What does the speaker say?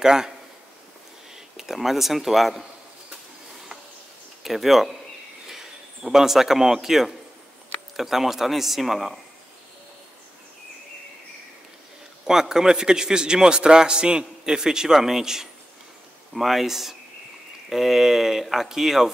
Cá, que tá mais acentuado. Quer ver, ó? Vou balançar com a mão aqui, ó. Tentar mostrar lá em cima lá, ó. Com a câmera fica difícil de mostrar, sim, efetivamente. Mas aqui ao